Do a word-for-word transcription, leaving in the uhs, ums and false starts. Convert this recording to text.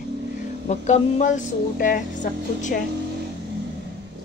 मुकम्मल सूट है, सब कुछ है।